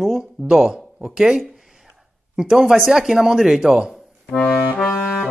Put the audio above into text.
No Dó, ok? Então vai ser aqui na mão direita, ó.